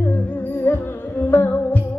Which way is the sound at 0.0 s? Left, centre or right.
Left.